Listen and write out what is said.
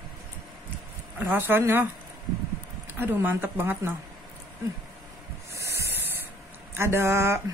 Rasanya, aduh, mantap banget nah. Ada.